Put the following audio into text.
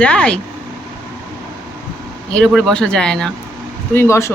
যায়? এর উপরে বসা যায় না, তুমি বসো।